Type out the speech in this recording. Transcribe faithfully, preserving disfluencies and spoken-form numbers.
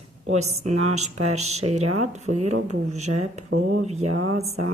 Ось наш перший ряд виробу вже пров'язаний.